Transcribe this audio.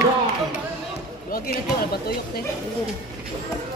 Luwagi na to, batuyok na.